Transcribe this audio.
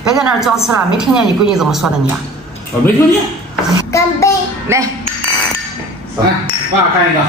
别在那儿装吃了，没听见你闺女怎么说的你？我没听见。干杯！来，来，爸看一个。